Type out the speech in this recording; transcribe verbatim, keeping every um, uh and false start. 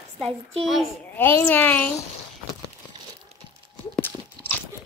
Slice of cheese. Amen.